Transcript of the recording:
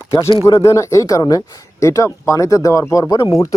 Gassing করে দেয় না এই কারণে, এটা পানিতে দেওয়ার পর পরে মুহূর্তে।